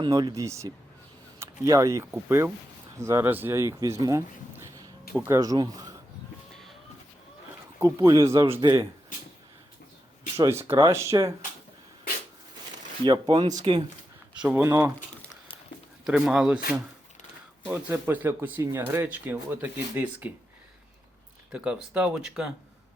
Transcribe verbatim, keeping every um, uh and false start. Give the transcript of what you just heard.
нуль вісім. Я їх купив. Зараз я їх візьму, покажу. Купую завжди щось краще, японське, щоб воно трималося. Оце після косіння гречки, отакі диски. Така вставочка.